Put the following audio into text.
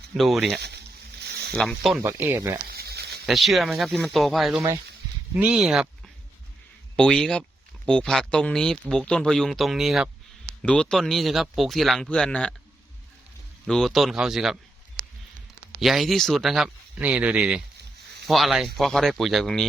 ดูดิ ลำต้นผักเอฟเนี่ย แต่เชื่อไหมครับที่มันโตเพราะอะไรรู้ไหม นี่ครับ ปุ๋ยครับ ปลูกผักตรงนี้ปลูกต้นพยุงตรงนี้ครับ ดูต้นนี้สิครับ ปลูกที่หลังเพื่อนนะฮะ ดูต้นเขาสิครับ ใหญ่ที่สุดนะครับ นี่ดูดิ เพราะอะไร เพราะเขาได้ปุ๋ยจากตรงนี้